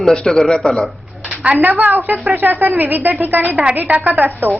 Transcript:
नष्ट करण्यात आला. अन्न व औषध प्रशासन विविध ठिकाणी धाडी टाकत असतो.